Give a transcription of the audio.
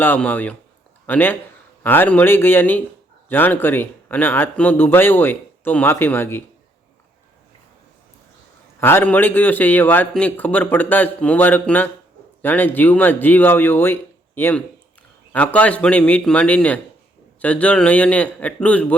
બોલાવવામાં આવ્યો અને હાર મળી ગયાની જાણ કરી અને આત્મો દુભાયો હોય તો માફી માગી. હાર મળી ગયો છે એ વાતની ખબર પડતાં જ મુબારકના જાણે જીવમાં જીવ આવ્યો હોય એમ આકાશ ભણી મીટ માંડીને સજ્જડ નયને એટલું જ.